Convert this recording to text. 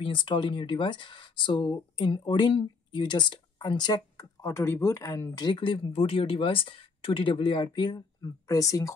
Installed in your device. So in Odin, you just uncheck auto reboot and directly boot your device to TWRP, pressing.